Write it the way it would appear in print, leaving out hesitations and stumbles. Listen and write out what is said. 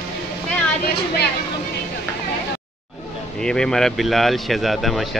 ये भाई हमारा बिलाल शहज़ादा माशा।